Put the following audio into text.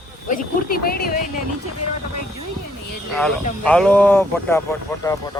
પછી કુર્તી પડી હોય ને નીચે પહેરવા તો કંઈક જોઈએ નહીં, એટલે હાલો. bottom. હાલો, ફટાફટ ફટાફટ.